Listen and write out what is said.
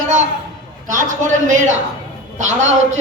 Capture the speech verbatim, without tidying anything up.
যারা কাজ করেন মেয়েরা, তারা হচ্ছে।